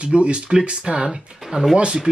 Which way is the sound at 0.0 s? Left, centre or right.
Right.